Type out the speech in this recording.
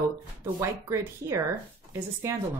The white grid here is a standalone.